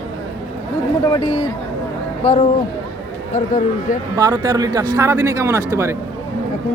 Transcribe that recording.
দুধ মোটামুটি 12-13 litre. 12-13 litre. সারাদিনে কেমন আসতে পারে? এখন।